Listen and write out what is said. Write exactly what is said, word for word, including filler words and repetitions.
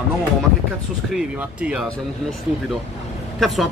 No, ma che cazzo scrivi, Mattia? Sei uno stupido. Cazzo, ma